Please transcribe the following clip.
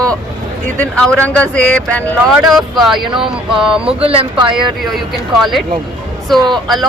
ಇದನ್ Aurangzeb and lot of Mughal Empire, you can call it. So a.